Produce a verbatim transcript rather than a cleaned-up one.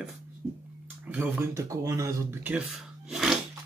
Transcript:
ועוברים את הקורונה הזאת בכיף.